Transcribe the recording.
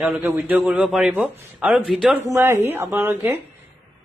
তেওঁলোকে উইড্ৰ কৰিব পাৰিব। আৰু ভিতৰত সোমাই আহি আপোনালোকে।